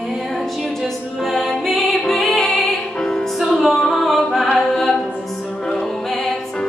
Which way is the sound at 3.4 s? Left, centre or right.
Centre.